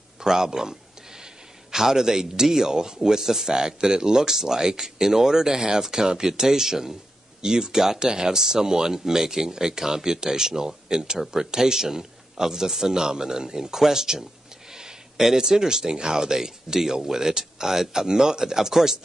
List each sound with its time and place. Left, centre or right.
0.2 s speech: centre
14.7 s a sound: centre
15.3 s speech: centre